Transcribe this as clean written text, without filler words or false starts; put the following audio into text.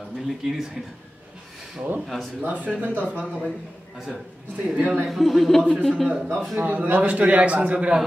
मिल्ने केही नै छैन। हो। हजुर। लभ स्टोरी पनि त छ नि तपाईँको? हजुर। जस्तै रियल लाइफमा तपाईँको लभ स्टोरीसँग लभ स्टोरी एक्सनको कुरा।